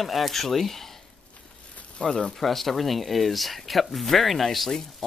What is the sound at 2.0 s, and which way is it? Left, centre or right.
Speech, left.